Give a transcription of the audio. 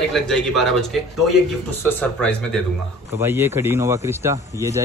एक लग जाएगी 12 बज के, तो ये गिफ्ट उसको सरप्राइज में दे दूंगा। तो भाई ये खड़ी इनोवा क्रिस्टा, ये जाएगी।